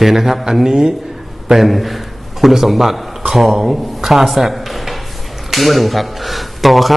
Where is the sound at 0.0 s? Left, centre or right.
Centre.